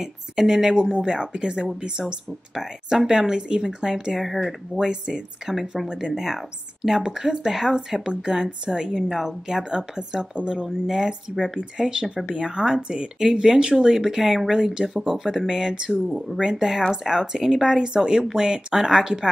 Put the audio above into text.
And then they would move out because they would be so spooked by it. Some families even claimed to have heard voices coming from within the house. Now, because the house had begun to, you know, gather up herself a little nasty reputation for being haunted, it eventually became really difficult for the man to rent the house out to anybody. So it went unoccupied.